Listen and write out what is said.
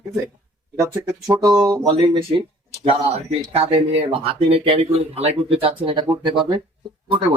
ঠিক আছে, এটা হচ্ছে একটা ছোট ওয়েল্ডিং মেশিন, যারা আর কি কাঁধে নিয়ে বা হাতে নিয়ে ক্যারি করে ঢালাই করতে চাচ্ছেন এটা করতে পারবে, পোর্টেবল।